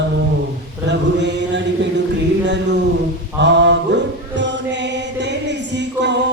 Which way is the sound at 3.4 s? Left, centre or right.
Right.